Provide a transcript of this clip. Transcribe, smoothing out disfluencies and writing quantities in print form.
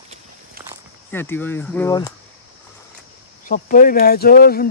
यहाँ टिपायो। बुढो सबै भ्याएछ।